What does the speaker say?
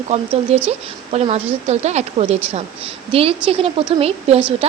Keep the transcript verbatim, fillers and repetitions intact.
কম তেল দিয়েছি, পরে মাছ ভাজার তেলটা অ্যাড করে দিয়েছিলাম। দিয়ে দিচ্ছি এখানে প্রথমেই পেঁয়াজ বাটা।